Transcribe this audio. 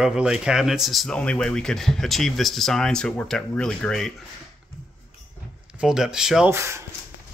Overlay cabinets. This is the only way we could achieve this design, so it worked out really great. Full depth shelf.